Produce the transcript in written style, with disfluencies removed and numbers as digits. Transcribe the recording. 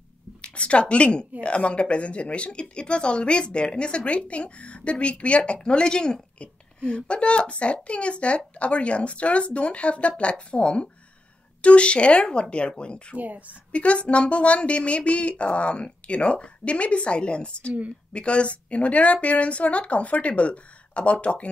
struggling among the present generation. It was always there, and it's a great thing that we are acknowledging it. But the sad thing is that our youngsters don't have the platform to share what they are going through. Because number one, they may be silenced because there are parents who are not comfortable about talking.